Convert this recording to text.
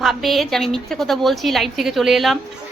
ভাববে যে আমি মিথ্যে কথা বলছি, লাইভ থেকে চলে এলাম।